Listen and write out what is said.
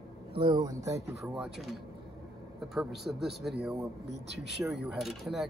Hello, and thank you for watching. The purpose of this video will be to show you how to connect